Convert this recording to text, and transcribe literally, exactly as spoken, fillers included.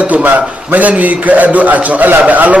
Toma menye nu yi ke eɖo atsɔ elabe alɔ.